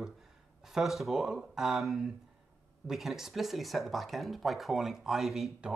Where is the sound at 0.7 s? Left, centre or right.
Centre.